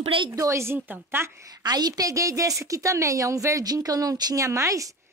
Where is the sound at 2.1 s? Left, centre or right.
Right.